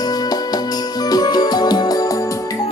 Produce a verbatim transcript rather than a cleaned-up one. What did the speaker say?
(no speech)